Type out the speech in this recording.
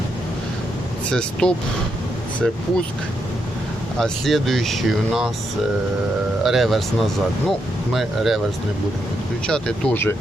Це стоп, це пуск. А следующий у нас реверс назад. Ну, ми реверс не будемо підключати. Тоже.